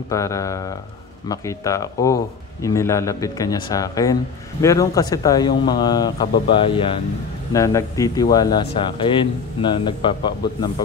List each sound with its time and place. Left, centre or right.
0.1 s a man's voice: centre